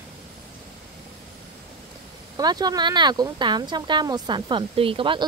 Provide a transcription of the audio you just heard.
Các bác chốt mã nào cũng 800k một sản phẩm, tùy các bác ưng.